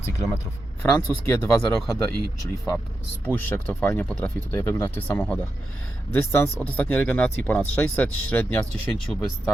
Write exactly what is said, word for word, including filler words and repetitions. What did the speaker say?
Kilometrów. Francuskie dwa zero H D I, czyli F A P. Spójrzcie, jak to fajnie potrafi tutaj wyglądać w tych samochodach. Dystans od ostatniej regeneracji ponad sześćset, średnia z dziesięciu.